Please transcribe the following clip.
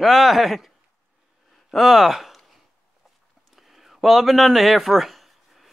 All right. Well, I've been under here for